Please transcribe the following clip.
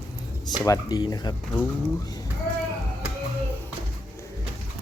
สวัสดีนะครับ โอ้ย